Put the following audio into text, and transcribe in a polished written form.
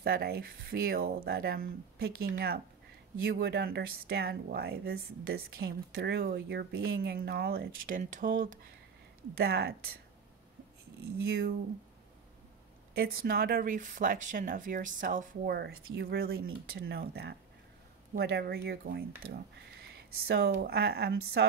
That I feel that I'm picking up, you would understand why this came through. You're being acknowledged and told that it's not a reflection of your self-worth. You really need to know that, whatever you're going through. So I'm sorry.